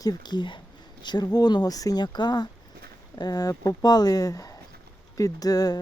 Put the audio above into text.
Червоного синяка попали під.